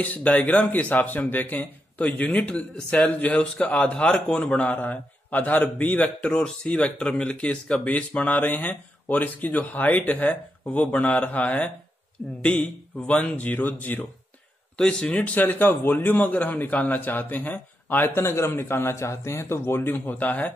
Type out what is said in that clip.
इस डायग्राम के हिसाब से हम देखें तो यूनिट सेल जो है उसका आधार कौन बना रहा है, आधार बी वेक्टर और सी वेक्टर मिलके इसका बेस बना रहे हैं और इसकी जो हाइट है वो बना रहा है D100। तो इस यूनिट सेल का वॉल्यूम अगर हम निकालना चाहते हैं, आयतन अगर हम निकालना चाहते हैं, तो वॉल्यूम होता है।